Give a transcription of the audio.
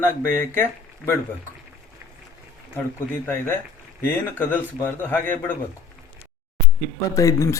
ಚೆನ್ನಾಗಿ ಬೇಯೋಕ್ಕೆ ಬಿಡಬೇಕು. ನೋಡಿ, ಕುದೀತಾ ಇದೆ. ಏನು ಕದಲ್ಸ್ಬಾರ್ದು, ಹಾಗೆ ಬಿಡಬೇಕು. 25 ನಿಮಿಷ.